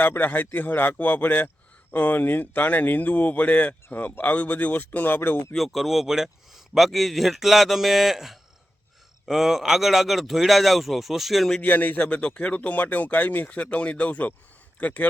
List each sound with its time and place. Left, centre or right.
0.0 s speech: left
5.5 s speech: centre
11.6 s speech: left
13.5 s speech: left